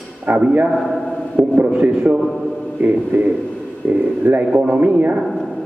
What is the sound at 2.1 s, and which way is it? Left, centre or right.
A man's voice, right.